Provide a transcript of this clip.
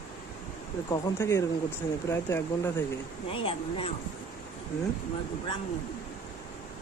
কখন থেকে এরকম করতেছেন? প্রায় তো 1 ঘন্টা থেকে। হুম।